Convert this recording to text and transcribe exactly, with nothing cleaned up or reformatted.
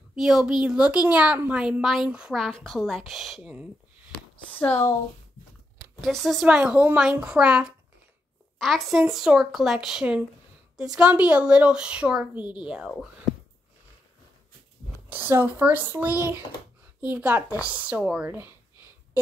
We'll be looking at my Minecraft collection. So, this is my whole Minecraft axe and sword collection. It's gonna be a little short video. So firstly, you've got this sword.